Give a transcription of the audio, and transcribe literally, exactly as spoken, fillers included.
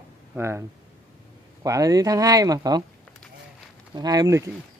Vâng. Quả này đến tháng hai mà phải không? Tháng hai âm lịch ý.